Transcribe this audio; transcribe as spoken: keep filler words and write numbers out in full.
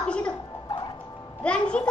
Di situ. Jangan di situ.